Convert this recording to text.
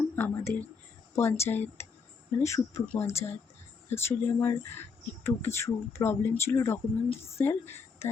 আমাদের পঞ্চায়েত মানে সুদপুর পঞ্চায়েত। অ্যাকচুয়ালি আমার একটু কিছু প্রবলেম ছিল ডকুমেন্টসের, তাই।